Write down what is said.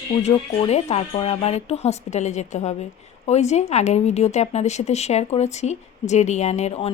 পুজো করে তারপর আবার একটু হসপিটালে যেতে হবে। ওই যে আগের ভিডিওতে আপনাদের সাথে শেয়ার করেছি যে রিয়ানের।